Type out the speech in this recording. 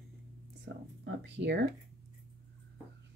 So up here.